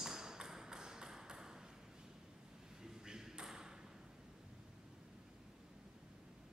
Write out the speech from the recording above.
2-3.